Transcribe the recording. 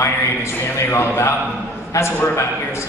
Winery and his family are all about. And that's what we're about here. So.